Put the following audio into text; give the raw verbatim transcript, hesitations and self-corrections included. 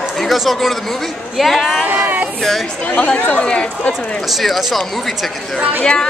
Are you guys all going to the movie? Yes. Okay. Oh, that's over there. That's over there. I see. I saw a movie ticket there. Yeah.